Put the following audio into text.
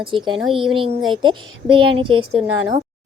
Chicken. Evening అయితే బిర్యానీ చేస్తున్నాను.